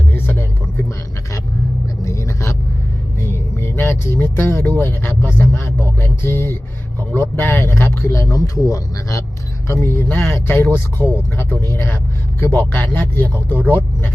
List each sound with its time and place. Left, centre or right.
0.1 s a sound: left
2.0 s vehicle: left
3.2 s a sound: left
5.5 s speech: left
9.6 s speech: left
9.9 s speech: left